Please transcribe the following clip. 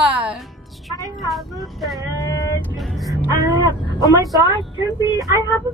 I have a bed. Oh my gosh, Kenzie, I have a